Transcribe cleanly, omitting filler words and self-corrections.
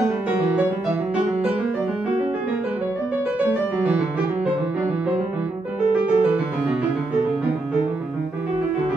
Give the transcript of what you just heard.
(no speech)